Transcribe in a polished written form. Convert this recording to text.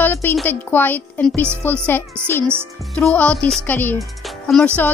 Painted quiet and peaceful scenes throughout his career. Amorsolo